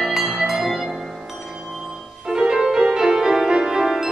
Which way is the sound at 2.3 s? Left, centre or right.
Centre.